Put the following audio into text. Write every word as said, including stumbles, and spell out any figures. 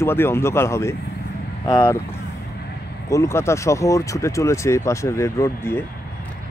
বাদে অন্ধকার হবে। আর কলকাতা শহর ছুটে চলেছে পাশের রেড রোড দিয়ে।